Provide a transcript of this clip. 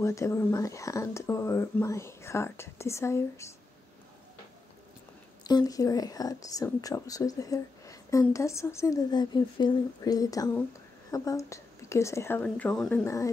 Whatever my hand or my heart desires. And here I had some troubles with the hair, and that's something that I've been feeling really down about, because I haven't drawn and I